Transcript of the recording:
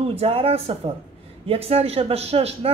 دوو جاران سفر یەکسانیشە بە شەش.